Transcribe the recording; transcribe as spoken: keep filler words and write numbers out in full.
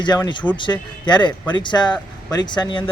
જવાની છૂટ છે. ત્યારે પરીક્ષા પરીક્ષાની અંદર.